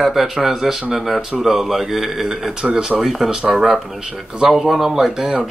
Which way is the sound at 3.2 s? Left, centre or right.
Centre.